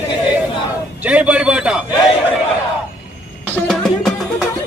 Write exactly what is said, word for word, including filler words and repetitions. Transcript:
జై బడిబాట. అక్షరాలు.